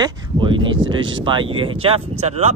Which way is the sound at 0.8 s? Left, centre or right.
Right.